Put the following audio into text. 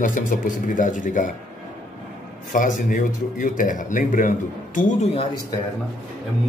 Nós temos a possibilidade de ligar fase, neutro e o terra. Lembrando, tudo em área externa, é